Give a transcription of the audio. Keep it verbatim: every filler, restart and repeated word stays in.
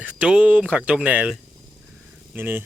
จุ่มคักจุ่มแน่เลย นี่นี่.